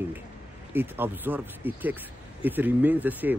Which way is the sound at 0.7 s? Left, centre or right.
Centre.